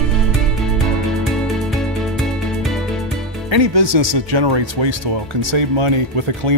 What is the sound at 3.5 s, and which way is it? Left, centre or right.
Speech, right.